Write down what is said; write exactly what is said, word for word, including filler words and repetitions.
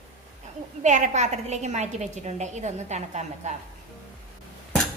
വേറെ പാത്രത്തിലേക്ക് മാറ്റി വെച്ചിട്ടുണ്ട്. ഇതൊന്ന് തണുക്കാൻ വെക്കാം.